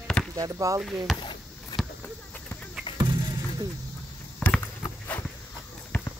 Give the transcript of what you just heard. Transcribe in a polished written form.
You got the ball again.